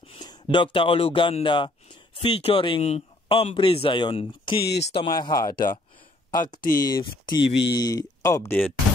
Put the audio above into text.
Dr. Oluganda featuring Omri Zion, Keys to My Heart, Active TV Update.